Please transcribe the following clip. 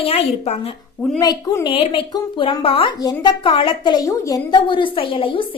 இருப்பாங்க. உண்மைக்கும் நேர்மைக்கும் புறம்பா எந்த காலத்திலையும் எந்த ஒரு செயலையும்